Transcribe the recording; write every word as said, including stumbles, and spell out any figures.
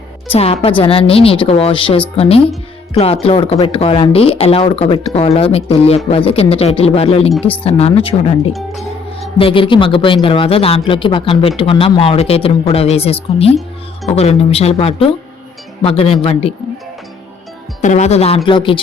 చేప జనాన్ని నీట్గా వాష్ చేసుకొని క్లాత్లో ఉడకబెట్టుకోవాలండి. ఎలా ఉడకబెట్టుకోవాలో మీకు తెలియకపోతే కింద టైటిల్ బార్లో లింక్ ఇస్తున్నాను, చూడండి. దగ్గరికి మగ్గిపోయిన తర్వాత దాంట్లోకి పక్కన పెట్టుకున్న మామిడికాయ తురుము కూడా వేసేసుకొని ఒక రెండు నిమిషాల పాటు మగ్గనివ్వండి. తర్వాత దాంట్లోకి.